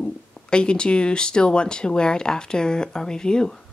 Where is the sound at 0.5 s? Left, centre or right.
Centre.